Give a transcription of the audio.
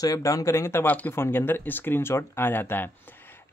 Swipe down करेंगे तब आपके फ़ोन के अंदर स्क्रीनशॉट आ जाता है।